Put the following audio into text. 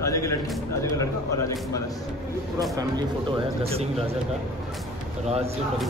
राजा की लड़की, राजा का लड़का और राजा की मदर। ये पूरा फैमिली फोटो है गज सिंह राजा का, राज परिवार।